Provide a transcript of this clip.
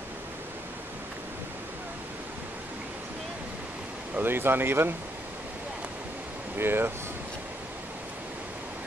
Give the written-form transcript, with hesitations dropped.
Are these uneven? Yes.